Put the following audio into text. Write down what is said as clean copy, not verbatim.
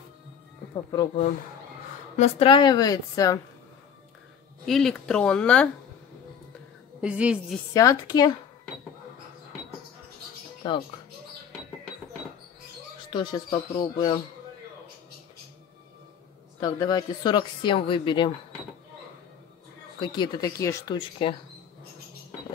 Попробуем. Настраивается электронно. Здесь десятки. Так. Что сейчас попробуем? Так, давайте 47 выберем. Какие-то такие штучки.